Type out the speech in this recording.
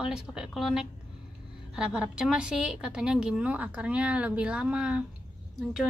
Oles pakai Clonex. Harap-harap cemas sih, katanya gimno akarnya lebih lama muncul.